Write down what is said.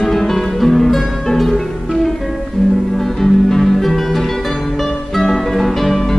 (no speech)